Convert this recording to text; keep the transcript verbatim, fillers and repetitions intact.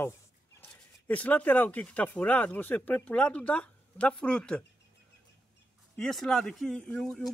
Esse lateral aqui que está furado, você põe pro lado da, da fruta. E esse lado aqui, eu, eu